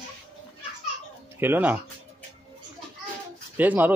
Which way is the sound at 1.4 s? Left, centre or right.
Centre.